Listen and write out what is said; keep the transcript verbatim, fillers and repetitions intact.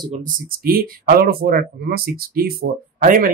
Equal to sixty. அதோட four add பண்ணோம்னா sixty four. அதே மாதிரி.